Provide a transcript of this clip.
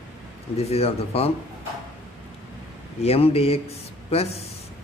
This is of the form mdx plus.